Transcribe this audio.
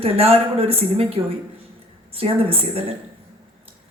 എല്ലാവരും കൂടെ ഒരു സിനിമയ്ക്ക് പോയി. ശ്രീകാന്ത് മിസ് ചെയ്തല്ലേ?